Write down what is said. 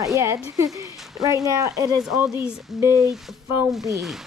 Not yet. Right now it is all these big foam beads.